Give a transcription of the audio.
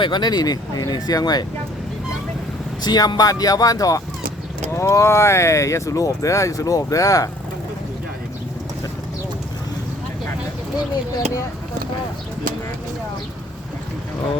ก่อนได้นี่นี่นี่นี่เสียงไว้ เสียมบาทเดียวบ้านเถอะ โอ้ยอย่าสุโลบเด้ออย่าสุโลบเด้อ นี่ตัวเนี้ยตัวพ่อตัวนี้ไม่ยอม โอ้